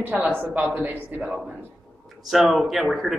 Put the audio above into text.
Tell us about the latest development? So yeah, we're here to